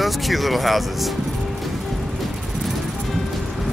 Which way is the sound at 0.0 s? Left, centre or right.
Centre.